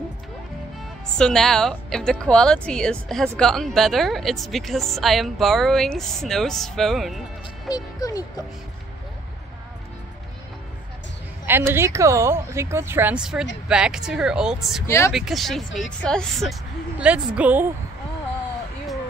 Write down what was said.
So now, if the quality has gotten better, it's because I am borrowing Snow's phone. And Rico transferred back to her old school because she hates us. Let's go. Oh, ew.